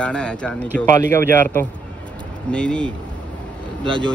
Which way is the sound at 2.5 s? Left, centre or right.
Centre.